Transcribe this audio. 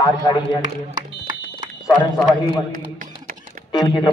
खिलाड़ी है सोरेन सुपाही टीम की।